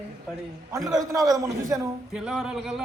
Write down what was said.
అంట్లు కడుగుతున్నావు కదా, మొన్న చూశాను. తెల్లవారాల కల్లా.